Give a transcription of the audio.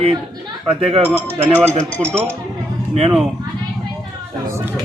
ప్రత్యేక ధన్యవాదాలు తెలుపుకుంటూ నేను.